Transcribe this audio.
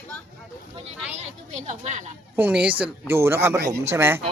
พรุ่งนี้อยู่นครปฐมใช่ไหม?